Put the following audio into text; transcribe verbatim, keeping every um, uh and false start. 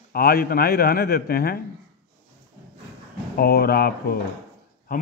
आज इतना ही रहने देते हैं और आप। हम।